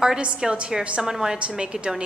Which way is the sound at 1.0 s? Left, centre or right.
Centre.